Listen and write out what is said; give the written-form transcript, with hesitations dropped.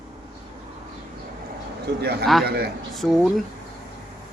ชุดเดียวหางเดียวเลย 0